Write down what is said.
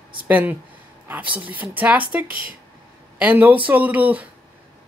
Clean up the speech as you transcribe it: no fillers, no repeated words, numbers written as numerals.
It's been absolutely fantastic, and also a little